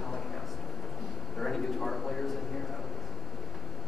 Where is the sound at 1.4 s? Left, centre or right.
Centre.